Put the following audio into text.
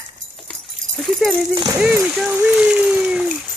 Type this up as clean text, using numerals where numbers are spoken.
Look at that, Izzy. There you go. Wee.